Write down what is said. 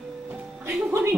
I want to.